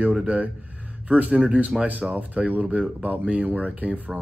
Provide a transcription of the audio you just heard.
Today. First, introduce myself, tell you a little bit about me and where I came from.